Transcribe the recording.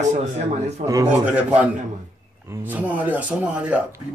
Yeah, man, in front of Out there pan. Yeah, man. Somalia, Somalia. People.